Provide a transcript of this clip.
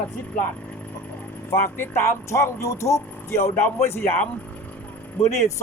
10 ล้าน ฝากติดตามช่อง YouTube เกี่ยวดำไว้สยาม มือนี้